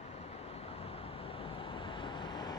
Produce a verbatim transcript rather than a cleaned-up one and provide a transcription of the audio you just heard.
(no speech)